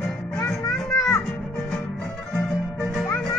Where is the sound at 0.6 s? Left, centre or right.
Left.